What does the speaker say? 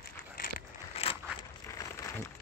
はい。